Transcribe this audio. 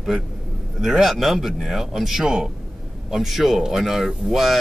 But they're outnumbered now, I'm sure. I'm sure. I know way